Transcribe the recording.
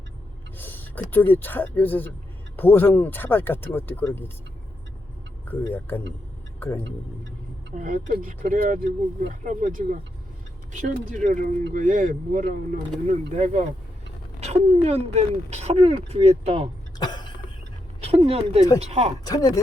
그쪽에 차 요새 보성 차밭 같은 것도 있고 그러기 그 약간 그런. 하여튼 그래가지고 그 할아버지가 편지를 한 거에 뭐라고 하냐면은 내가 1000년 된 차를 구했다. 1000년 된 차. 1000년 된.